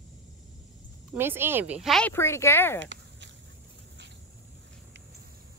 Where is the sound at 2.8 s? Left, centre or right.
Right.